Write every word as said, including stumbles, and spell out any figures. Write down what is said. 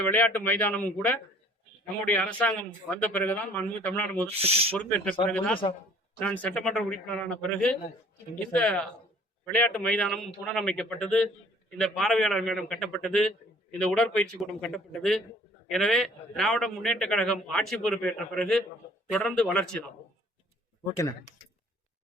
விளையாட்டு மைதானமும் கூட நம்முடைய அரசாங்கம் வந்த பிறகுதான், மாண்புமிகு தமிழ்நாடு முதலமைச்சர் பொறுப்பேற்ற பிறகுதான், நான் சட்டமன்ற உறுப்பினரான பிறகு இந்த விளையாட்டு மைதானமும் புனரமைக்கப்பட்டது. இந்த பார்வையாளர் மேடம் கட்டப்பட்டது. இந்த உடற்பயிற்சி கூடம் கட்டப்பட்டது. எனவே திராவிட முன்னேற்ற கழகம் ஆட்சி பொறுப்பேற்ற பிறகு தொடர்ந்து வளர்ச்சி தான். ஓகேண்ணா.